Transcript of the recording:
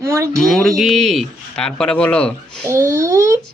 মুরগি। তারপরে বলো। H।